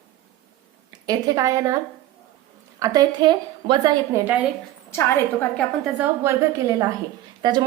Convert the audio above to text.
येथे काय येणार? आता येथे वजा येत नाही, डायरेक्ट 4 येतो, कारण की आपण त्याचा वर्ग केलेला आहे. त्याच्यामुळे.